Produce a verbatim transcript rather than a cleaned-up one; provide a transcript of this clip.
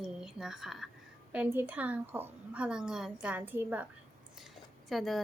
นะคะเป็นทิศทางของพลังงานการที่แบบ จะเดิน